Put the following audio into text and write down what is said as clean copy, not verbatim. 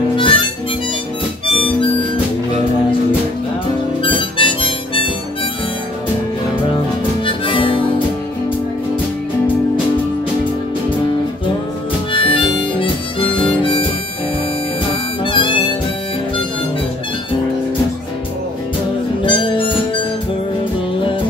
They would ask me about you, I won't get around. Funny it seems my mind's more but nevertheless.